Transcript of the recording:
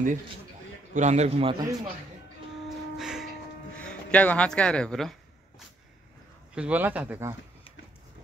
मंदिर पूरा अंदर घुमाता। क्या हुआ, हंस क्या रहे ब्रो? कुछ बोलना चाहते कहाँ?